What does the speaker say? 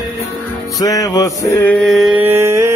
Sem você.